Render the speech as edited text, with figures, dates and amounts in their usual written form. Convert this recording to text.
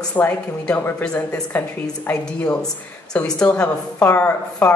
Like, and we don't represent this country's ideals. So we still have a far, far